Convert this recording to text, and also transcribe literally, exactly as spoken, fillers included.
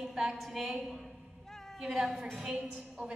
Back today. Give it up for Kate over.